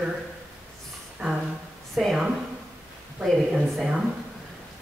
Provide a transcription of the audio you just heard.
Sam, play it again, Sam.